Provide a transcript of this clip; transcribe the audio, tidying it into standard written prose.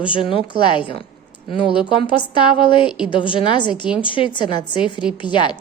Довжину клею. Нуликом поставили, і довжина закінчується на цифрі 5.